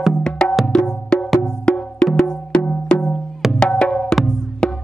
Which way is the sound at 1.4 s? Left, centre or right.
Left.